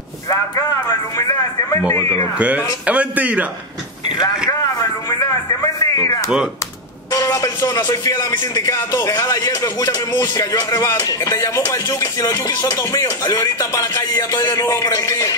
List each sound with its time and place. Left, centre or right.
0.3 s music: left
2.3 s a man's voice: centre
5.5 s a sound: left
7.1 s speech: left
8.4 s music: left